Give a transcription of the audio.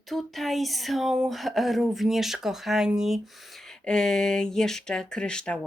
Tutaj są również, kochani, jeszcze kryształowe.